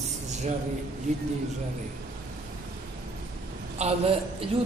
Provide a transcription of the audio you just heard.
З жари, літньої жари. Але люди.